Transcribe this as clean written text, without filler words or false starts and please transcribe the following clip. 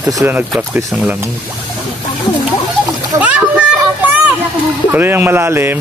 Ito sila nag-practice ng langoy. Pero yung malalim,